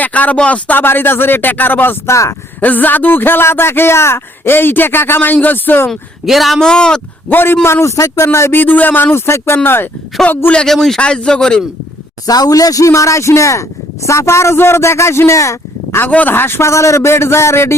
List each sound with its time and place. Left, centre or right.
0.0 s speech: left
2.0 s speech: left
2.6 s a man's voice: left
5.9 s speech: centre
6.7 s speech: centre
7.3 s a man's voice: left
8.6 s a man's voice: left
10.2 s speech: centre
10.7 s speech: centre
12.2 s a man's voice: left
16.0 s a man's voice: left